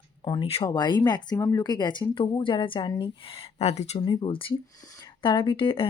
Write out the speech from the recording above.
অনেক সবাই ম্যাক্সিমাম লোকে গেছেন, তবুও যারা যাননি তাদের জন্যই বলছি। তারাপীঠে।